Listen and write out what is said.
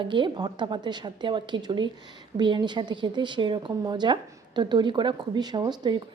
লাগে ভর্তা ভাতের সাথে, আবার খিচুড়ি বিরিয়ানির সাথে খেতে সেই রকম মজা। তো তৈরি করা খুবই সহজ, তৈরি।